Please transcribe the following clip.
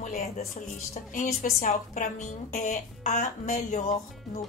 Mulher dessa lista, em especial que pra mim é a melhor no